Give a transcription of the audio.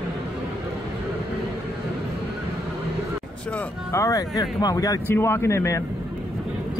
All right, here, come on. We got to continue walking in, man.